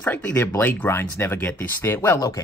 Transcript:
Frankly, their blade grinds never get this thin. Well, okay,